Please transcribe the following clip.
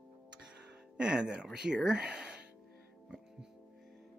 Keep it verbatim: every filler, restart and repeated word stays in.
And then over here,